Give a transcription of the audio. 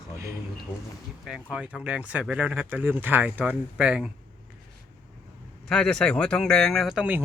ขอดู YouTube นี่แปลงคอยทองแดงใส่ไปแล้วนะครับ แต่ลืมถ่ายตอนแปลง ถ้าจะใส่หัวทองแดงนะก็ต้องมี